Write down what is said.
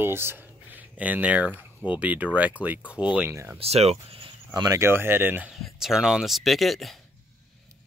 In there will be directly cooling them. So I'm going to go ahead and turn on the spigot.